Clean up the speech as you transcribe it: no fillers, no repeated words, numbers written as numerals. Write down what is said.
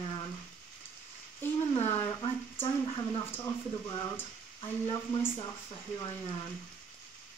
Am. Even though I don't have enough to offer the world, I love myself for who I am.